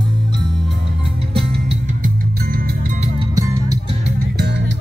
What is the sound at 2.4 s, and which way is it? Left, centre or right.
Music, right.